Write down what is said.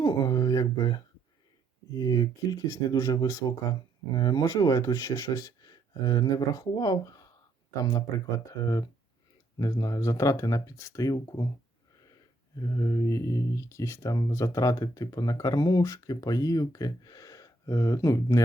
Ну, якби і кількість не дуже висока. Можливо, я тут ще щось не врахував. Там, наприклад, не знаю, затрати на підстилку, і якісь там затрати, типу, на кормушки, поїлки. Ну, не